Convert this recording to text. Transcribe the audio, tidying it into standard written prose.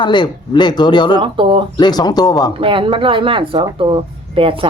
เลขตัวเดียวหรือ สองตัว เลขสองตัวบ่ แม่น มันลอยมาสองตัว 83